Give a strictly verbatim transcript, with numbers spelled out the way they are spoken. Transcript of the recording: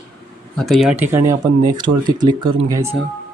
आता या ठिकाणी आपण नेक्स्टवरती क्लिक करून घ्यायचं.